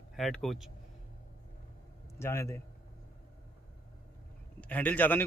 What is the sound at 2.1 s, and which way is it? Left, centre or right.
Speech, centre.